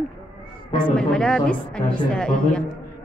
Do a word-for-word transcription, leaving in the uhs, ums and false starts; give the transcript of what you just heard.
قسم الملابس النسائية.